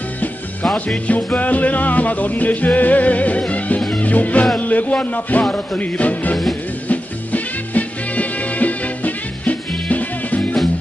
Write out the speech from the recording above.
Che sei più bella una Madonna c'è, più belle quando apparteniva a me.